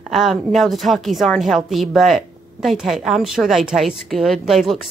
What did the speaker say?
No, the Takis aren't healthy, but they taste, I'm sure they taste good. They look